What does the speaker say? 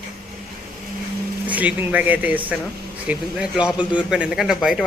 Sleeping bag అయితే వేస్తాను. Sleeping bag లోపల దూరిపోయాను, ఎందుకంటే బయట.